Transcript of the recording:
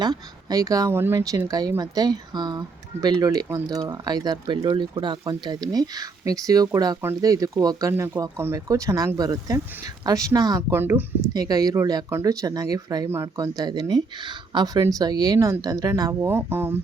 ಈಗ ಒಣಮೆಣ್ಸಿನ್ಕಾಯಿ ಮತ್ತು ಬೆಳ್ಳುಳ್ಳಿ ಒಂದು 5-6 ಬೆಳ್ಳುಳ್ಳಿ ಕೂಡ ಹಾಕ್ಕೊತಾ ಇದ್ದೀನಿ. ಮಿಕ್ಸಿಗೂ ಕೂಡ ಹಾಕ್ಕೊಂಡಿದ್ದೆ, ಇದಕ್ಕೂ ಒಗ್ಗರಣೆಗೂ ಹಾಕ್ಕೊಬೇಕು, ಚೆನ್ನಾಗಿ ಬರುತ್ತೆ. ಅರಿಶಿನ ಹಾಕ್ಕೊಂಡು ಈಗ ಈರುಳ್ಳಿ ಹಾಕ್ಕೊಂಡು ಚೆನ್ನಾಗಿ ಫ್ರೈ ಮಾಡ್ಕೊತಾ ಇದ್ದೀನಿ. ಆ ಫ್ರೆಂಡ್ಸ್, ಏನು ಅಂತಂದರೆ ನಾವು.